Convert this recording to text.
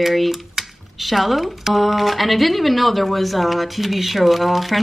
Very shallow. And I didn't even know there was a TV show. A friend